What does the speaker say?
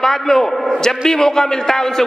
में हो, जब भी मौका मिलता है उनसे।